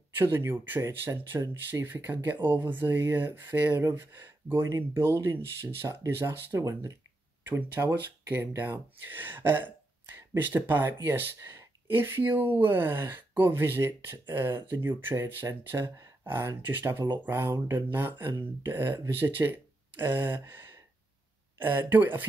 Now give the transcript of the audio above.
to the new Trade Centre and see if he can get over the fear of going in buildings since that disaster when the Twin Towers came down. Mr. Pipe, yes, if you go visit the new Trade Centre and just have a look round and that and visit it, do it a few